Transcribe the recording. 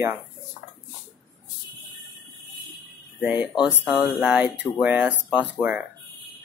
Young. They also like to wear sportswear.